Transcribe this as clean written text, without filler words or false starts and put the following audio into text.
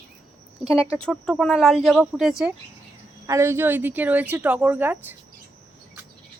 এখানে একটা ছোট্ট পোনা লাল জবা ফুটেছে। আর ওই যে ওইদিকে রয়েছে টগর গাছ।